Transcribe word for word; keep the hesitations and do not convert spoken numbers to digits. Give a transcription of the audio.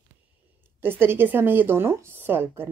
तो इस तरीके से हमें ये दोनों सॉल्व करना।